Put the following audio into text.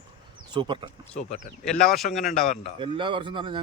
Super 10. Super 10. എല്ലാ വർഷവും ഇങ്ങനെ ഉണ്ടാവാറുണ്ടോ? എല്ലാ വർഷവും തന്നെ.